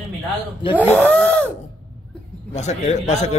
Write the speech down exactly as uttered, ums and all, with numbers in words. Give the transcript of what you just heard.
El milagro. Y aquí vas a querer, vas a querer.